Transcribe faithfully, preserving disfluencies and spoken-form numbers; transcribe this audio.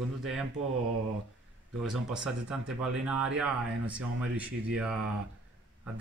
Secondo tempo dove sono passate tante palle in aria e non siamo mai riusciti a, a